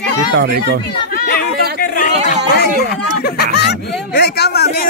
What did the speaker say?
Sí, está rico. ¡Ey, cama, mira!